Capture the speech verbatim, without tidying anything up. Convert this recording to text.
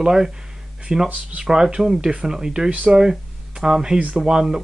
Below. If you're not subscribed to him, definitely do so. Um, he's the one that